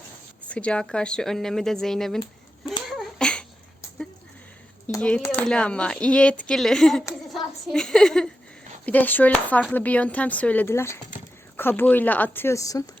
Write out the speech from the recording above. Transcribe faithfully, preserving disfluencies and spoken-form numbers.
Sıcağa karşı önlemi de Zeynep'in. İyi etkili ama. İyi etkili. Herkese tavsiye ederim. Bir de şöyle farklı bir yöntem söylediler. Kabuğuyla atıyorsun.